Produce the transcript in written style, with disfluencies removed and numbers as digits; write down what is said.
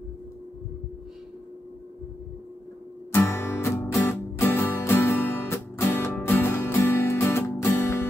(no speech)